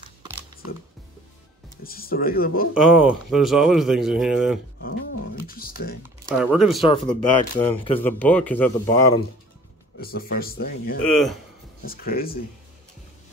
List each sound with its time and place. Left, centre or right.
1.8 s a man's voice: left
2.7 s speech: centre
4.7 s speech: left
6.2 s speech: centre
6.8 s speech: centre
9.9 s a man's voice: left